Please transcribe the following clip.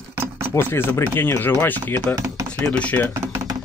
После изобретения жвачки это следующая.